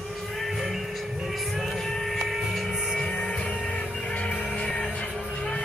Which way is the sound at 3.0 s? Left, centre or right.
Centre.